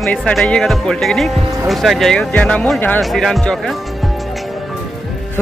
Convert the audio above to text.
इस साइड आइएगा तो पॉलिटेक्निक और उस साइड जाइएगा जैना मोड़, जहाँ श्री राम चौक है।